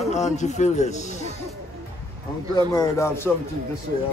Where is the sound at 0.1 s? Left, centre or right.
Left.